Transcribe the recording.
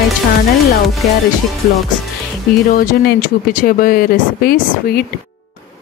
My channel Loukya Rishik blogs. ఈరోజు నేను చూపించబోయే రెసిపీ స్వీట్.